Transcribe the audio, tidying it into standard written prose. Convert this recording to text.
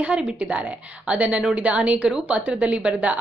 ಹರಿಬಿಟ್ಟಿದ್ದಾರೆ. ಅದನ್ನ ನೋಡಿದ ಅನೇಕರು ಪತ್ರದಲ್ಲಿ ಬರೆದ.